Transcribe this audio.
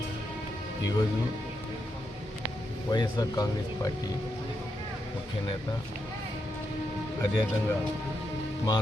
ఈరోజు వైఎస్ఆర్ కాంగ్రెస్ పార్టీ ముఖ్య నేత, అదేవిధంగా మా